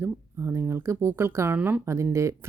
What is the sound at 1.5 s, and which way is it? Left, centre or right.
Speech, right.